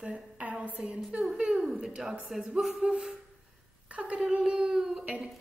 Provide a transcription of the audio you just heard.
The owl saying hoo hoo, the dog says woof woof, cock-a-doodle-doo, and